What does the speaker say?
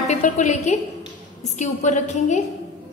Paper को लेके इसके ऊपर रखेंगे।